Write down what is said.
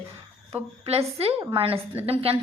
இப்போ plus minus இந்த time cancel.